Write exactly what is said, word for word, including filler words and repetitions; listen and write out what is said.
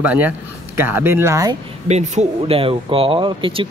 Bạn nhé. Cả bên lái, bên phụ đều có cái chức.